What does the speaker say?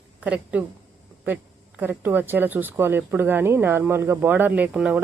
Correct వచ్చేలా చూసుకోవాలి ఎప్పుడు కానీ. నార్మల్గా బార్డర్ లేకున్నా కూడా.